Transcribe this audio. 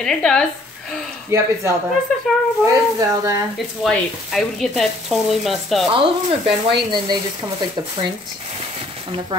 And it does. Yep, it's Zelda. That's adorable. It's Zelda. It's white. I would get that totally messed up. All of them have been white, and then they just come with like the print on the front.